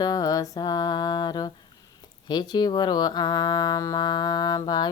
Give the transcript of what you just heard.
सार. हेची वर्व आम्हा.